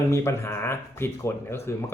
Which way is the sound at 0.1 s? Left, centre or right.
Left.